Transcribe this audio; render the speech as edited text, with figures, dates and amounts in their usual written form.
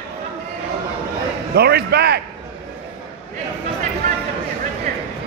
Don't reach back.